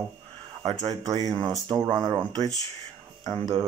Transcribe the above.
I tried playing SnowRunner on Twitch, and